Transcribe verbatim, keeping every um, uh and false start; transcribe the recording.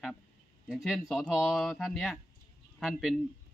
ครับ อย่างเช่นสทท่านเนี้ย ท่านเป็น